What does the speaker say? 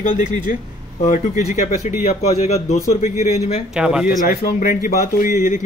देख लीजिए, 2 kg capacity, ये आपको आ जाएगा 200 रुपए की रेंज में। और ये क्या बात है sir. Life long brand की बात हो रही है, ये देख।